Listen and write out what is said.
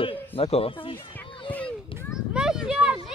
D'accord. Monsieur.